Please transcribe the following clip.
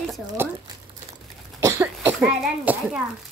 Sữa. Đây, để anh gửi cho.